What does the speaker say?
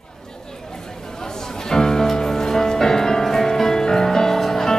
(no speech)